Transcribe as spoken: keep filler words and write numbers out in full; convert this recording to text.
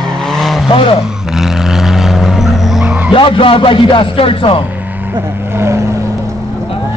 Hold up. Y'all drive like you got skirts on.